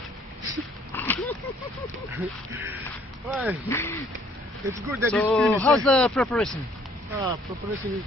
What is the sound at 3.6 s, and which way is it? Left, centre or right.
Speech, centre.